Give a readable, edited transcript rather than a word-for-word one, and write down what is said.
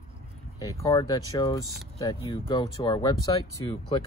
A card that shows that you go to our website to click